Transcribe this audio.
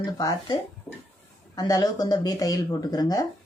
வந்து பார்த்து அந்த அளவுக்கு வந்து அப்படியே தையல் போட்டுக்கிறோங்க.